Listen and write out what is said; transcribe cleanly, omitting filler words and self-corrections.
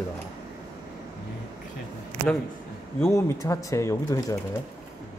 네, 그래. 그다음에 요 밑에 하체 여기도 해줘야 돼.